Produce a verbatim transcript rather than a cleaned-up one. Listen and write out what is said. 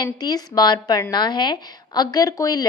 पैंतीस बार पढ़ना है। अगर कोई।